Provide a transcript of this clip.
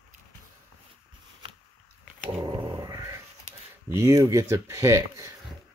You get to pick.